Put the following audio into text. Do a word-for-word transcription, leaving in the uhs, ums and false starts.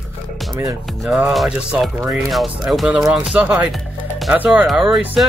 I mean, no, I just saw green. I was I opened on the wrong side. That's all right. I already said.